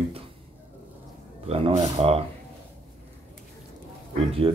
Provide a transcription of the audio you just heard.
Para não errar o dia.